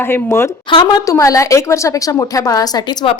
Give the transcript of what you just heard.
आहे मध. हा मध तुम्हाला 1 वर्षापेक्षा मोठ्या बाळासाठीच.